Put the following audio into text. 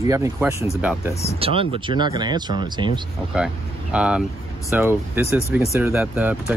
Do you have any questions about this? Ton, but you're not going to answer them, it seems. Okay. So this is to be considered that the protected.